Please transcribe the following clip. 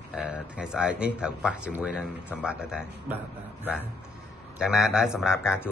ថ្ងៃស្អែកនេះត្រូវប៉ះជាមួយនឹងសម្បត្តិដែរតែ បាទបាទ បាទយ៉ាងណាដែរសម្រាប់ការជួ